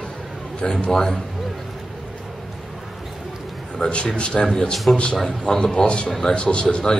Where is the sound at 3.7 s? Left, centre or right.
Left.